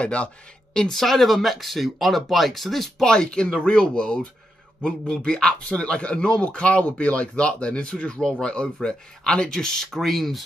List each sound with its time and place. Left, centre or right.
0.0 s a man's voice: left
0.7 s speech: centre
3.1 s a man's voice: centre
8.2 s speech: centre